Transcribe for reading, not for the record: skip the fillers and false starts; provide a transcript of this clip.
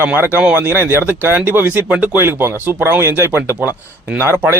மறக்காம வந்தீங்கன்னா இந்த இடத்துக்கு கண்டிப்பா விசிட் பண்ணிட்டு கோயிலுக்கு போங்க. சூப்பராகவும் என்ஜாய் பண்ணிட்டு போகலாம். இந்நேரம் படை.